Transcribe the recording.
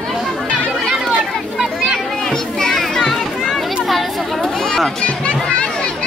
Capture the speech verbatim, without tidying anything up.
हाँ।